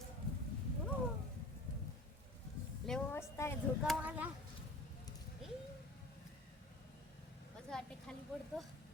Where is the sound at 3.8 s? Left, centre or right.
Centre.